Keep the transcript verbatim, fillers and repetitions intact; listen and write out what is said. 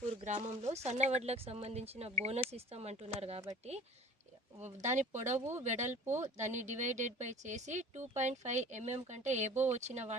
గ్రామంలో సన్న వడ్లకు సంబంధించిన బోనస్ ఇస్తామంటున్నారు కాబట్టి దాని పొడవు, వెడల్పు దాన్ని డివైడెడ్ బై చేసి two point five MM కంటే ఎబో వచ్చిన.